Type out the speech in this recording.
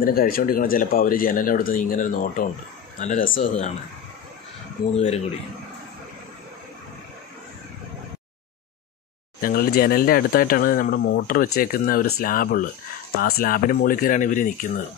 എന്തിനും കഴിച്ചുകൊണ്ടിരിക്കണം. ചിലപ്പോൾ അവർ ജനലെടുത്ത് ഇങ്ങനെ ഒരു നോട്ടമുണ്ട്. നല്ല രസം അത് കാണാൻ, മൂന്ന് പേരും കൂടി. ഞങ്ങളുടെ ജനലിന്റെ അടുത്തായിട്ടാണ് നമ്മുടെ മോട്ടോർ വെച്ചേക്കുന്ന ഒരു സ്ലാബുള്ളത്. അപ്പോൾ ആ സ്ലാബിന് മുകളിൽ കയറിയാണ് ഇവർ നിൽക്കുന്നത്.